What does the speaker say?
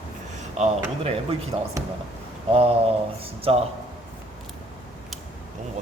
아, 오늘의 MVP 나왔습니다. 아, 진짜 너무.